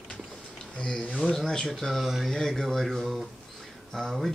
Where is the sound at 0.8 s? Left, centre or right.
Left.